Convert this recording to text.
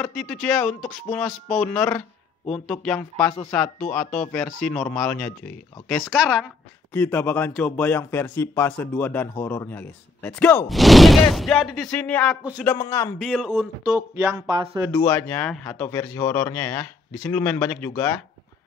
Seperti itu cuy ya untuk 10 spawner untuk yang fase 1 atau versi normalnya cuy. Oke, sekarang kita bakalan coba yang versi fase 2 dan horornya guys. Let's go. Oke guys, jadi di sini aku sudah mengambil untuk yang fase 2-nya atau versi horornya ya. Di sini lumayan banyak juga.